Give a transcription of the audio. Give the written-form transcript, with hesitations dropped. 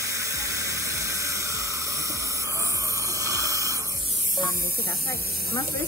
選んでください。麻酔。